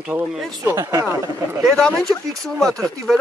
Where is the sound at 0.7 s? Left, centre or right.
Right.